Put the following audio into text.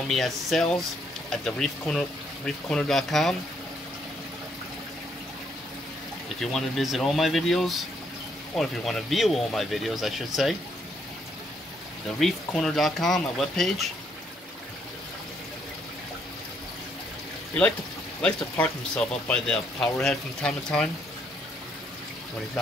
Me at sales@thereefcorner.com. If you want to visit all my videos, or if you want to view all my videos, I should say, thereefcorner.com, my webpage. He likes to park himself up by the powerhead from time to time when he's not.